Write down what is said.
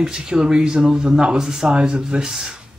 Particular reason other than that was the size of this.